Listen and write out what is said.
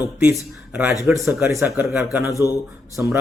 नुकतीच राजगड सहकारी साखर कारखाना जो सम्राट.